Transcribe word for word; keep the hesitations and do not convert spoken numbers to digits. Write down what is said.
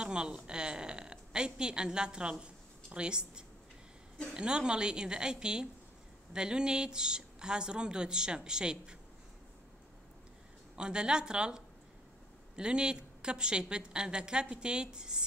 Normal uh, A P and lateral wrist. Normally in the A P, the lunate has rhomboid shape. On the lateral, lunate cup-shaped and the capitate.